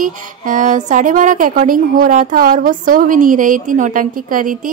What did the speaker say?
12:30 के अकॉर्डिंग हो रहा था और वो सो भी नहीं रही थी, नौटंकी कर रही थी।